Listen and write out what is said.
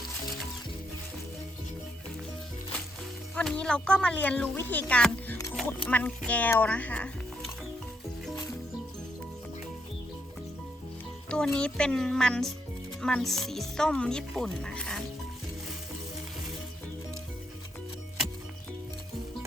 วันนี้เราก็มาเรียนรู้วิธีการขุดมันแก้วนะคะ ตัวนี้เป็นมันสีส้มญี่ปุ่นนะคะ